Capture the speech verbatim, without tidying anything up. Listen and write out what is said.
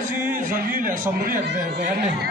Zali leh sawmriat ve ve an ni.